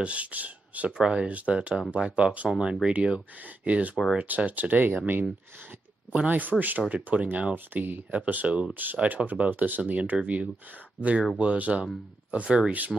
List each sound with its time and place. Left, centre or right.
0.0 s speech: right
6.2 s speech: right
7.5 s speech: right; by 12.7 s centre